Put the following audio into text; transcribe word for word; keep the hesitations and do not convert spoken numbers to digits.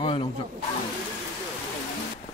Long jump.